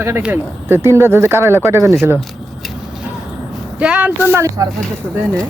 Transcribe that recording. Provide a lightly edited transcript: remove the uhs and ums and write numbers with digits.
তো তিনবার যদি কারাইলে কয় টাকা নিছিল? 1450 দেয়।